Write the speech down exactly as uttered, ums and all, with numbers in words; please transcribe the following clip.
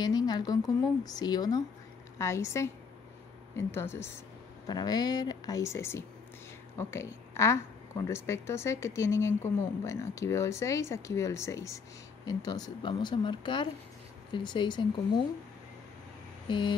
¿Tienen algo en común? ¿Sí o no? A y C. Entonces, para ver, A y C, sí. Ok, A con respecto a C, ¿qué tienen en común? Bueno, aquí veo el seis, aquí veo el seis. Entonces, vamos a marcar el seis en común.